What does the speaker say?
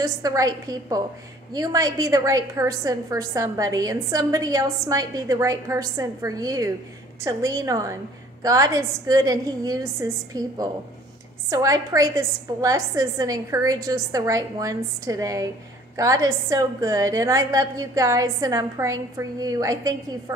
Just the right people. You might be the right person for somebody, and somebody else might be the right person for you to lean on. God is good and He uses people. So I pray this blesses and encourages the right ones today. God is so good, and I love you guys, and I'm praying for you. I thank you for